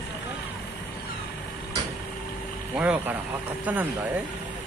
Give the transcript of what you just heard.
Voy, qarang, haqiqatdan hamda.